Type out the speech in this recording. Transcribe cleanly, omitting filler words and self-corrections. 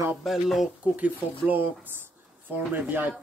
Ciao bello, Cooking for Blocks, former VIP.